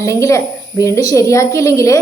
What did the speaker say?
അല്ലെങ്കിൽ വീണ്ടും ശരിയാക്കിയില്ലെങ്കിൽ.